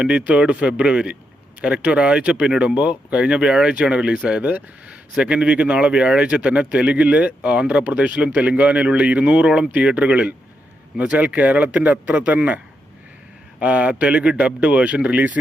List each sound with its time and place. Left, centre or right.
0.2 s speech: right
13.6 s speech: right